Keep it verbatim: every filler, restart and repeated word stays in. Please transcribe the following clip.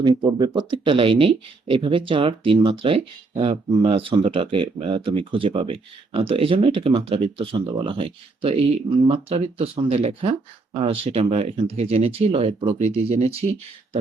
তুমি পড়বে প্রত্যেকটা লাইনেই এইভাবে চার তিন মাত্রায় ছন্দটাকে তুমি খুঁজে পাবে। তো এই জন্য এটাকে মাত্রাবৃত্ত ছন্দ বলা হয়। তো এই মাত্রাবৃত্ত ছন্দে লেখা সেটা আমরা এখান থেকে জেনেছি, লয়ের প্রকৃতি জেনেছি।